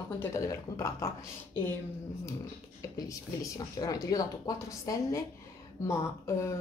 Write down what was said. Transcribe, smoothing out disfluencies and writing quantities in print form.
Contenta di averla comprata e è bellissima, bellissima, cioè veramente gli ho dato 4 stelle, ma